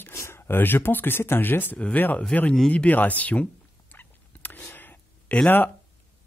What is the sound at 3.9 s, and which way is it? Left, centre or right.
Rodents, left.